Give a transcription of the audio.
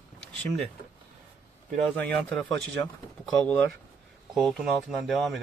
Şimdi birazdan yan tarafı açacağım. Bu kablolar koltuğun altından devam ediyor.